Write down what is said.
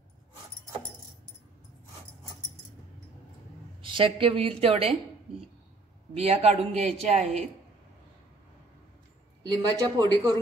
शक्य होईल तेवढे बिया काढून घ्यायचे आहेत. लिंबाच्या फोडी करून.